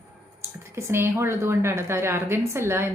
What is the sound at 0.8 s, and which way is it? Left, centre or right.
A woman's voice, right.